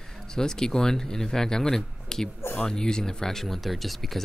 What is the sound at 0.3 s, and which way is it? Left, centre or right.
Speech, centre.